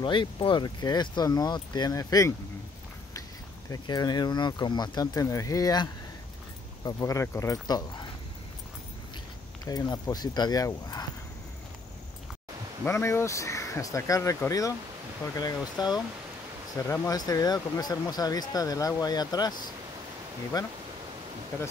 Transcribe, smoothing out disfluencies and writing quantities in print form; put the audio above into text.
Ahí porque esto no tiene fin. Tiene que venir uno con bastante energía para poder recorrer todo. Aquí hay una pocita de agua. Bueno amigos, hasta acá el recorrido. Espero que les haya gustado. Cerramos este video con esa hermosa vista del agua ahí atrás. Y bueno, espero.